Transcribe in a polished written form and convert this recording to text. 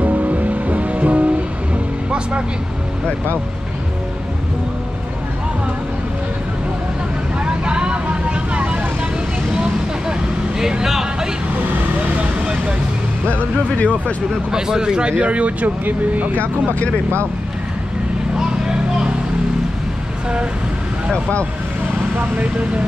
Boss Marky. Right, pal. Let me do a video first. We're going to come back for a drink. Subscribe your YouTube. Give me. Okay, I'll come back in a bit, pal. Sir. Hello, pal. Come back later, sir.